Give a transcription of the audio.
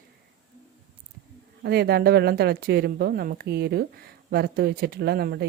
അത് ഏതാണ്ട് വെള്ളം തിളച്ച് വരുമ്പോൾ നമുക്ക് ഈ ഒരു വറുത്ത് വെച്ചിട്ടുള്ള നമ്മുടെ